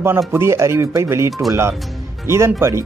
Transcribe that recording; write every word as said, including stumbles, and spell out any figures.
புதிய அறிவிப்பை வெளியிட்டுள்ளார். இதன்படி.